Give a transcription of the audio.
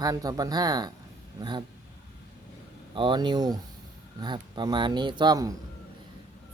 2,500นะครับ All New นะครับ ประมาณนี้ซ่อม